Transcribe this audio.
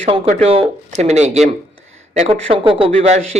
সংকটেও থেমে নেই game. Record সংখ্যক অভিবাসী।